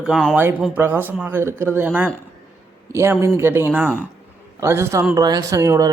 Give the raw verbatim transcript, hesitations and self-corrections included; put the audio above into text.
வாய்ப்பும் பிரகாசமாக இருக்கிறது என. ஏன் அப்படின்னு கேட்டிங்கன்னா, ராஜஸ்தான் ராயல்ஸ் அணியோட.